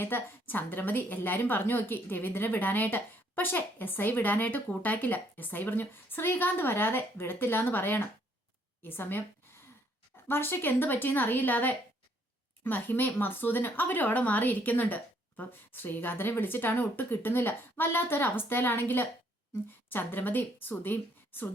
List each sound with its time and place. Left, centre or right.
0.0 s a woman's voice: left
10.2 s a woman's voice: left